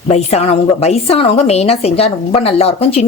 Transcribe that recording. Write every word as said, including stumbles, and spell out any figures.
வயசானவங்க வயசானவங்க மெயினாக செஞ்சால் ரொம்ப நல்லாயிருக்கும். சின்ன.